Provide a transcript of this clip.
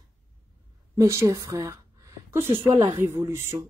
Mes chers frères, que ce soit la révolution.